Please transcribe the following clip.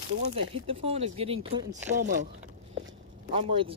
The ones that hit the phone is getting put in slow-mo. I'm worried this.